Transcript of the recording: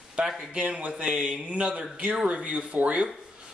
Back again with another gear review for you.